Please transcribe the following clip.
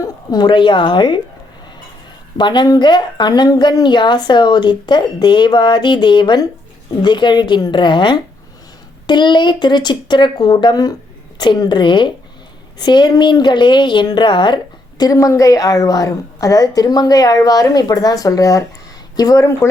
முறையால் வணங்க அனங்கன் யாசோதித்த தேவாதி தேவன் திகழ்கின்ற தில்லை திருச்சித்திரக்கூடம் சென்று சேர்மீன்களே என்றார் திருமங்கை ஆழ்வாரும். அதாவது திருமங்கை ஆழ்வாரும் இப்படி தான் சொல்கிறார். இவரும்.